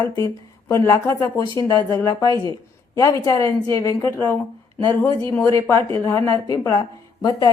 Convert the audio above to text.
चालतील, पण लाखाचा पोशिंदा जगला पाहिजे. या विचारांचे व्यंकटराव नरहोजी मोरे पाटील, राहणार पिंपळा भत्ता.